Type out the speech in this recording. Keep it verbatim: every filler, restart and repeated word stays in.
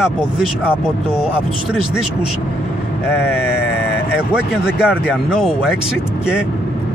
Από, από, το, από τους τρεις δίσκους ε, Awaken the Guardian, No Exit και.